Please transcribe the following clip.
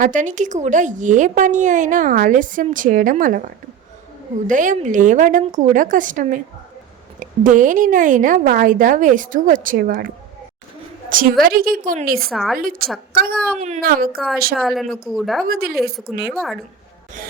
అతనికి కూడా ఏ పని అయినా ఆలస్యం చేయడం అలవాటు. ఉదయం లేవడం కూడా కష్టమే. దేనినైనా వాయిదా వేస్తూ వచ్చేవాడు. చివరికి కొన్నిసార్లు చక్కగా ఉన్న అవకాశాలను కూడా వదిలేసుకునేవాడు.